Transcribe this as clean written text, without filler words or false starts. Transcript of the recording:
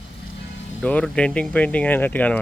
Door denting painting అయినట్టుగా.